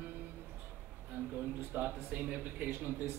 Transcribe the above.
I'm going to start the same application on this